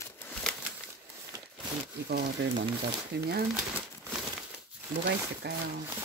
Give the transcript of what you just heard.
이거를 먼저 풀면 뭐가 있을까요?